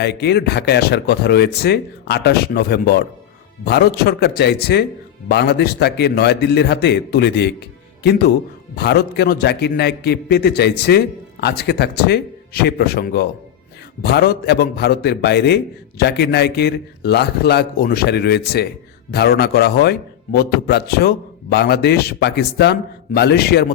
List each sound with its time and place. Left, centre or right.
0.0 s a man's voice: left
8.7 s a man's voice: left